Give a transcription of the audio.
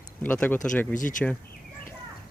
Dlatego też, jak widzicie,